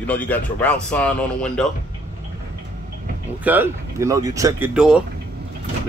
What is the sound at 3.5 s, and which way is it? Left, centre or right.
Speech, centre.